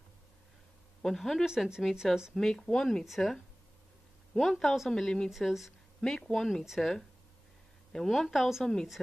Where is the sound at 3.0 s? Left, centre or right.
Centre.